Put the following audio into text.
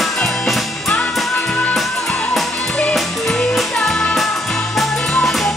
Ah, Nikita, non ricordo.